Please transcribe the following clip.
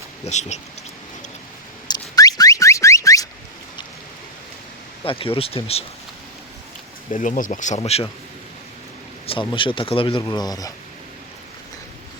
Destur. Bakıyoruz temiz. Belli olmaz bak sarmaşığa. Sarmaşığa takılabilir buralarda.